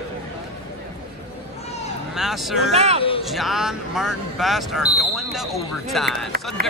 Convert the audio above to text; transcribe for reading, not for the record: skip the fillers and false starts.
Messer, John Martin Best are going to overtime. Sudden